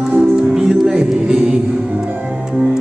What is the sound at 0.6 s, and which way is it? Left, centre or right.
Music, centre.